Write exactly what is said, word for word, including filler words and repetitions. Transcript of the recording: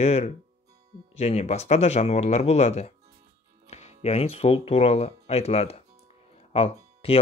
Және басқа да жануарлар болады. Яғни сол туралы айтылады. Ал.